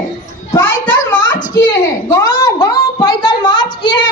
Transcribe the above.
पैदल मार्च किए हैं, गांव गांव पैदल मार्च किए हैं।